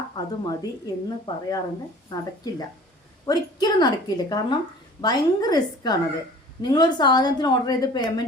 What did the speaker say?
അത് മതി എന്ന് പറയാറുണ്ട്. നടക്കില്ല, ഒരിക്കലും നടക്കില്ല. കാരണം ഭയങ്കര റിസ്ക്കാണത്. നിങ്ങളൊരു സാധനത്തിന് ഓർഡർ ചെയ്ത് പേയ്മെൻറ്റ്.